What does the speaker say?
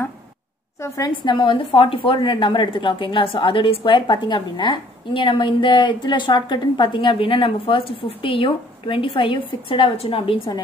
So friends, நம்ம வந்து 4400 number எடுத்துக்கலாம், ஓகேங்களா? ஸோ அதோடைய ஸ்கொயர் பார்த்தீங்க அப்படின்னா இங்கே நம்ம இந்த இதில் ஷார்ட்கட்டுன்னு பார்த்தீங்க அப்படின்னா நம்ம ஃபர்ஸ்ட் 50யும் 25யும் ஃபிக்ஸடாக வச்சணும் அப்படின்னு சொன்னேன்.